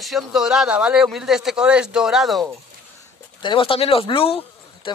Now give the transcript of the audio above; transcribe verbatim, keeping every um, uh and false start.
Versión dorada, ¿vale? Humilde, este color es dorado. Tenemos también los blue.